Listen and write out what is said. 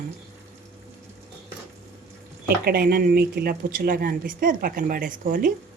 ఎక్కడైనా మీకు ఇలా పుచ్చులాగా అనిపిస్తే అది పక్కన పడేసుకోవాలి.